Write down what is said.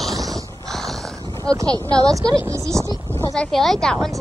Okay, no, let's go to Easy Street because I feel like that one's